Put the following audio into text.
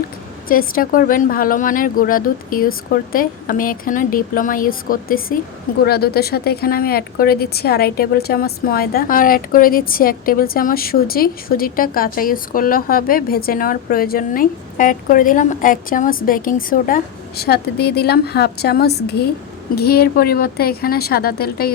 চেষ্টা করবেন ভালো মানের গুঁড়া দুধ ইউজ করতে। আমি এখানে ডিপ্লোমা ইউজ করতেছি। গুঁড়া দুধের সাথে এখানে আমি অ্যাড করে দিচ্ছি 2.5 টেবিল চামচ ময়দা আর অ্যাড করে দিচ্ছি 1 টেবিল চামচ সুজি। সুজিটা কাঁচা ইউজ করলে হবে, ভেজে নেওয়ার প্রয়োজন নেই। অ্যাড করে দিলাম 1 চামচ বেকিং সোডা, সাথে দিয়ে দিলাম হাফ চামচ ঘি। ঘিয়ের পরিবর্তে এখানে সাদা তেলটা।